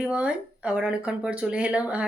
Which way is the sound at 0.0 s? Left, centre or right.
Centre.